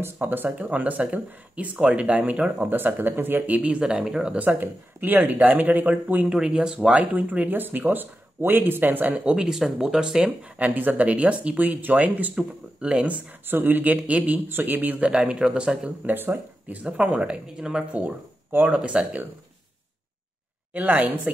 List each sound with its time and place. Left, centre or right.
0.0 s speech: right
2.6 s speech: right
3.8 s speech: centre
4.4 s speech: right
6.2 s speech: centre
7.0 s speech: right
9.1 s speech: centre
10.6 s speech: right
12.4 s speech: centre
15.0 s speech: centre
16.1 s speech: right
20.7 s speech: right